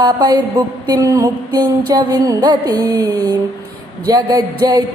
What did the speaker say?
పాపైర్భుక్తిం ముక్తిం చ విందతి. జగజ్జై.